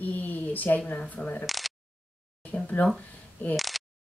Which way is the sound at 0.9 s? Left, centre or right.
Left.